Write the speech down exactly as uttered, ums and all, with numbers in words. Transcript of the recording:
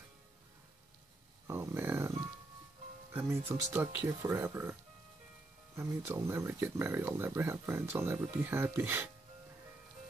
Oh man, that means I'm stuck here forever. That means I'll never get married, I'll never have friends, I'll never be happy.